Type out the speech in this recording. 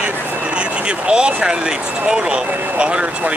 You can give all candidates total 120.